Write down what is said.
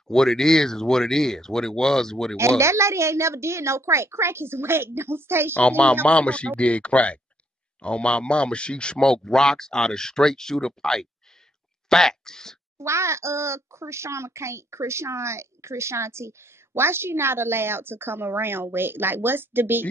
What it is is what it is. What it was is what it was. And that lady ain't never did no crack. Crack is whack. Don't say she ain't On my mama, she never smoked no. did crack. On my mama, she smoked rocks out of straight shooter pipe. Facts. Why Krishana can't Krishanti, why she not allowed to come around with, like, what's the big